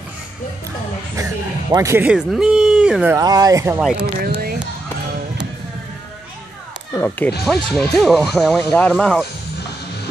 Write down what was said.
One kid his knee and the eye. I'm like, oh, really? Little kid punched me too. I went and got him out.